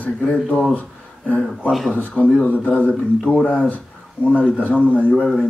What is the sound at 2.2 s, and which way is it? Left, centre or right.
Speech, centre.